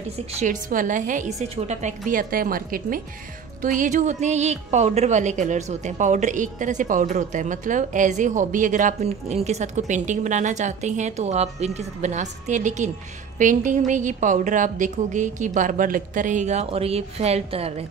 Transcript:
36 shades वाला है। इसे छोटा पैक भी आता है मार्केट में। तो ये जो होते हैं ये एक पाउडर वाले कलर्स होते हैं। पाउडर एक तरह से पाउडर होता है, मतलब as a hobby अगर आप इनके साथ कोई पेंटिंग बनाना चाहते हैं तो आप इनके साथ बना सकते हैं। लेकिन पेंटिंग में ये पाउडर आप देखोगे कि बार बार लगता रहेगा और ये फैलता रहता।